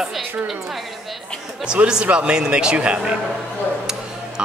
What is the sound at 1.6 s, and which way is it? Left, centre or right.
Speech, centre.